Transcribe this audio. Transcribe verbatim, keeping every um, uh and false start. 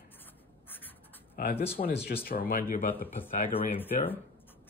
Uh, this one is just to remind you about the Pythagorean theorem.